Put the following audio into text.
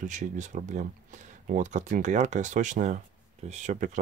Включить без проблем. Вот, картинка яркая, сочная, то есть все прекрасно.